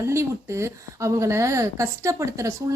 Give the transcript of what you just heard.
தள்ளி விட்டு அவங்கள கஷ்டப்படுத்துற சூழ்நிலை.